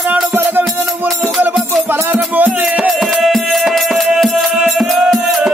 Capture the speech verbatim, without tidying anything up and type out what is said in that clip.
నాడు పలక మీద నువ్వులు నూకలు పప్పు పలారం పోతే.